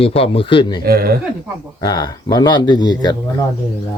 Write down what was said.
นี่พ่อมือขึ้นนี่ เออ ขึ้นความบ่ มานอนที่นี่กัน มานอนที่นี่ละ